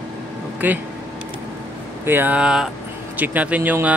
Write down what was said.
Okay. Kaya check natin yung